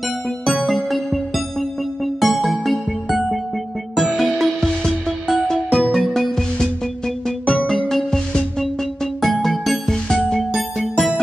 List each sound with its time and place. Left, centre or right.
0.5 s music: centre
4.2 s music: centre
7.2 s music: centre